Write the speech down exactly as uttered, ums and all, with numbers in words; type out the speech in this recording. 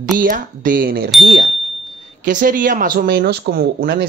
Día de energía, que sería más o menos como una